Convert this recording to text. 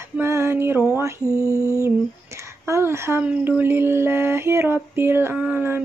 Bismillahirrahmanirrahim. Alhamdulillahi rabbil alamin.